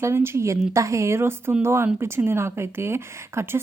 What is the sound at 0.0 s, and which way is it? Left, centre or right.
Speech, right.